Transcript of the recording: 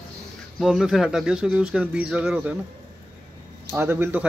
वो हमने फिर हटा दिया उसको, क्योंकि उसके अंदर बीज वगैरह होते हैं ना, आधा बिल तो।